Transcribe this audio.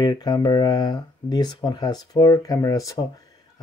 Rear camera. This one has four cameras, so.